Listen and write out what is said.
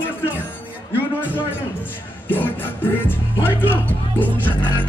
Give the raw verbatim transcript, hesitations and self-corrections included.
You know it right now. Don't that bridge. I go. Boom, shakalaka.